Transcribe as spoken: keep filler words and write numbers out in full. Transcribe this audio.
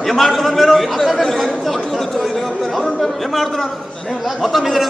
ఏం మాట్లాడుతున్నారు మీరు? ఏం మాట్లాడుతున్నారు? మొత్తం మీ దగ్గర.